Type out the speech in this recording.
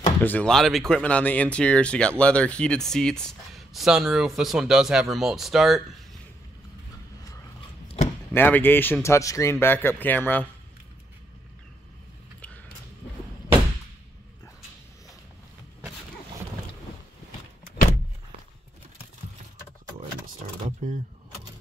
There's a lot of equipment on the interior, so you got leather, heated seats, sunroof. This one does have remote start. Navigation, touchscreen, backup camera. Go ahead and start it up here.